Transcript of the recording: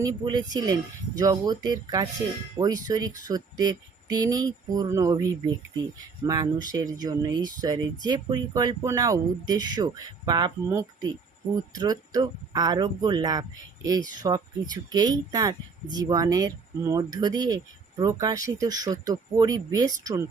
তিনি বলেছিলেন, জগতের কাছে ঐশ্বরিক সত্যের তিনিই পূর্ণ অভিব্যক্তি। মানুষের জন্য ঈশ্বরের যে পরিকল্পনা ও উদ্দেশ্য, পাপ মুক্তি, পুত্রত্ব, আরোগ্য লাভ, এই সব কিছুকেই তাঁর জীবনের মধ্য দিয়ে প্রকাশিত সত্য পরিবেষ্টন।